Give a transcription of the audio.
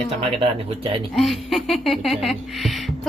ธรรมดานี่หัวใจนี่ หัวใจนี่